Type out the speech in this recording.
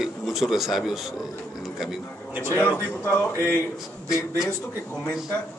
Muchos resabios en el camino. Señor diputado, de esto que comenta,